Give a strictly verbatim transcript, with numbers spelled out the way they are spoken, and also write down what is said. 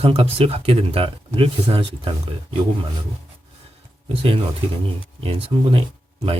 극한값을 갖게 된다를 계산할 수 있다는 거예요. 요것만으로. 그래서 얘는 어떻게 되니? 얘는 삼분의.